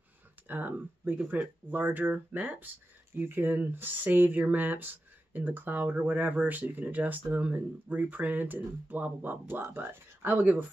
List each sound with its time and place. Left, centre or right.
0.5 s speech: right